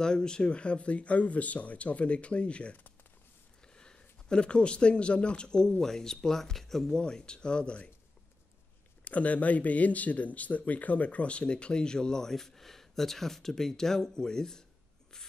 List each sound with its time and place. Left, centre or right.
0.0 s speech: centre
9.0 s speech: left; by 14.6 s centre